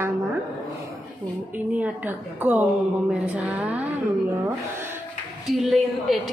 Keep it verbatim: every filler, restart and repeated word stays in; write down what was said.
Sama. Oh, ini ada gong, pemirsa, lho ya. Di eh, di.